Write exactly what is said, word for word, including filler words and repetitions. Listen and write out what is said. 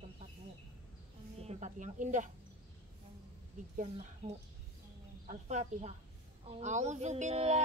Tempatmu, di tempat yang indah, di jannahmu. Al-Fatihah. A'udzubillahi.